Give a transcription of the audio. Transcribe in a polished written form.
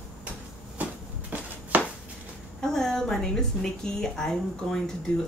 Hello, my name is Nikki. I'm going to do